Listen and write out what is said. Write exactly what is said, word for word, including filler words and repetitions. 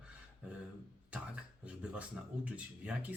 Tak, żeby Was nauczyć, w jaki